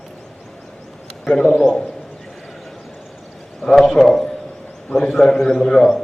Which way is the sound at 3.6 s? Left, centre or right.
Centre.